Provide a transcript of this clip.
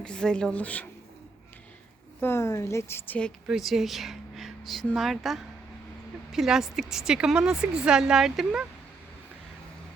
Güzel olur. Böyle çiçek, böcek. Şunlar da plastik çiçek ama nasıl güzeller, değil mi?